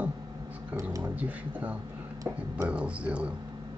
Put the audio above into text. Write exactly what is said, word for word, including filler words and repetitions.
Скажем, модифика и bevel сделаем.